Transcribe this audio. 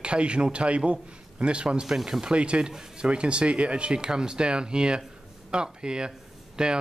Occasional table, and this one's been completed, so we can see it actually comes down here, up here, down.